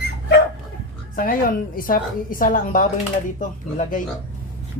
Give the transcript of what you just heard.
Sa ngayon, isa lang ang baboy nila dito nilagay.